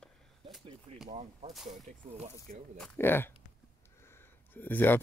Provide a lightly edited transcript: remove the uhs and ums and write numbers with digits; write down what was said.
It's actually a pretty long park, though. It takes a little while to get over there. Yeah. Is the